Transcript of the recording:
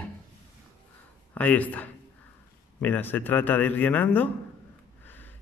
Ahí está. Mira, se trata de ir llenando.